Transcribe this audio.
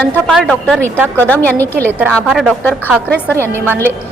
ग्रंथपाल doctor Rita Kadam यांनी केले, तर आभार डॉक्टर खाकरे सर यांनी मानले.